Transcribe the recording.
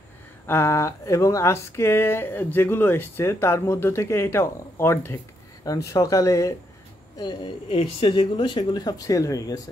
এবং আজকে যেগুলো এসছে তার মধ্যে থেকে এটা অর্ধেক, কারণ সকালে এসছে যেগুলো সেগুলো সব সেল হয়ে গেছে।